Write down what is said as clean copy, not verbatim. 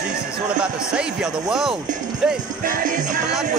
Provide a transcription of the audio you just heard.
Jesus, it's all about the Savior of the world. Hey, the blood was